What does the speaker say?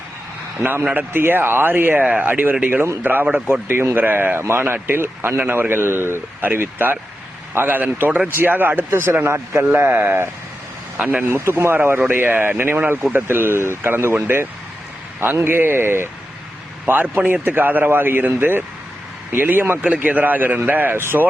நாம் நடத்திய ஆரிய அடிவருடிகளும் திராவிட கோட்டையுங்கிற மாநாட்டில் அண்ணன் அவர்கள் அறிவித்தார். ஆக அதன் தொடர்ச்சியாக அடுத்த சில நாட்கள்ல அண்ணன் முத்துக்குமார் அவருடைய நினைவு நாள் கூட்டத்தில் கலந்து கொண்டு அங்கே பார்ப்பனியத்துக்கு ஆதரவாக இருந்து எளிய மக்களுக்கு எதிராக இருந்த சோழ